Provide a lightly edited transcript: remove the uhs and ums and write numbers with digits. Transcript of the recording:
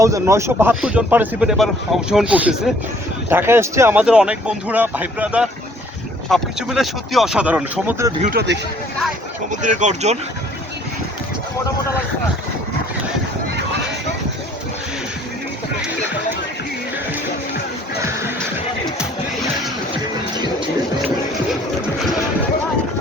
972 জন participant এবার অংশগ্রহণ করতেছে। ঢাকায় এসছে আমাদের অনেক বন্ধুরা, ভাই ব্রাদার, সবকিছু মিলে সত্যি অসাধারণ। সমুদ্রের ভিউটা দেখি, সমুদ্রের গর্জন।